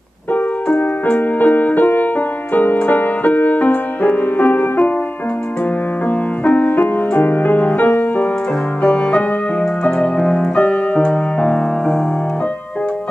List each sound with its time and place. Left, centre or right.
0.3 s music: left
6.0 s music: left
8.8 s music: centre
11.4 s music: centre